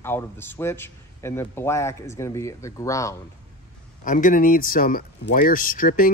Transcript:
out of the switch, and the black is gonna be the ground. I'm gonna need some wire stripping.